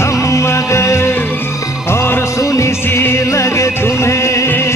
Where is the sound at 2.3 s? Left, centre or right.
Left.